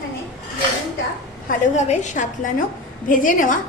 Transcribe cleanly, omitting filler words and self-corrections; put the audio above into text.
এখানে বেগুনটা ভালোভাবে সাতলানো ভেজে নেওয়া।